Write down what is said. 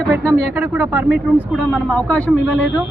పెట్టినాం. ఎక్కడ కూడా పర్మిట్ రూమ్స్ కూడా మనం అవకాశం ఇవ్వలేదు.